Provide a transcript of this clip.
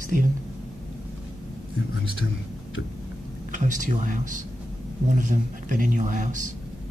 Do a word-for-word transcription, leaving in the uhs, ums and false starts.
Stephen? Yeah, I understand, but... Close to your house. One of them had been in your house.